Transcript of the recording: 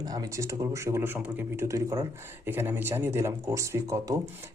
আমি চেষ্টা করব সেগুলো সম্পর্কে ভিডিও তৈরি করার। এখানে আমি জানিয়ে দিলাম কোর্স ফি কত।